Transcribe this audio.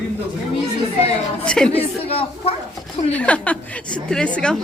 재미있었어요. 재밌- 스트레스가 확 풀리네요. 스트레스가.